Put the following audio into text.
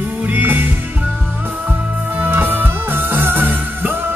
人。